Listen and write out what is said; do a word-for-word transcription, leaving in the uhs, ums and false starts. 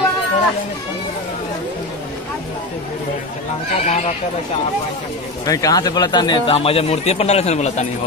कहाँ से बोला नहीं तो हम मूर्ति पंडाल से बोला नहीं हो।